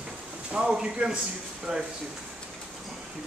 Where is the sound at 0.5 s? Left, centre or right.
Centre.